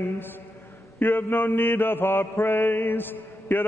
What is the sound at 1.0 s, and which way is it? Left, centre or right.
Mantra, left.